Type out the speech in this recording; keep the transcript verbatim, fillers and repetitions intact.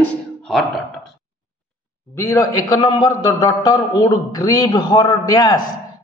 Her daughter. ବିର ଏକ number, the daughter would grieve her dash.